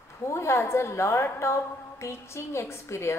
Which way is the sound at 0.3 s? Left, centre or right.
Left.